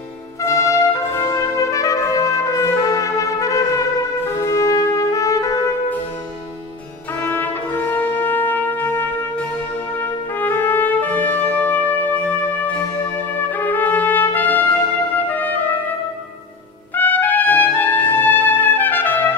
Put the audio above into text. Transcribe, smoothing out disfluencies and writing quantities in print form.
(no speech)